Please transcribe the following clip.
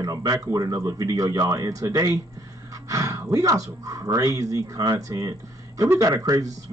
And I'm back with another video, y'all. And today we got some crazy content, and we got a crazy